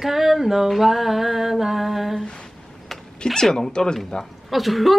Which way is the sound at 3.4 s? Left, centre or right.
Centre.